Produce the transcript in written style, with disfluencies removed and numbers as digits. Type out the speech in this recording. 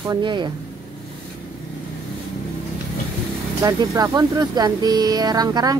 Plafonnya ya. Ganti plafon terus ganti rangka-rangka.